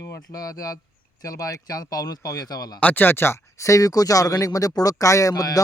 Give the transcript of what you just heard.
म्हटलं आज आज चल बा, एक चान्स पाहूनच पाहू याचावाला. अच्छा, सेविकोच्या ऑर्गॅनिकमध्ये प्रोडक्ट काय आहे? मुद्दाम.